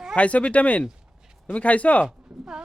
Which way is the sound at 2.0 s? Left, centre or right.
Centre.